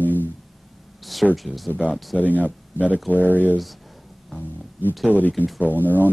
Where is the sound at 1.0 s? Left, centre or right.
Centre.